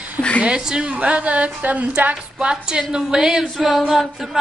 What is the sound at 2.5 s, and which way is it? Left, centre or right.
Speech, centre.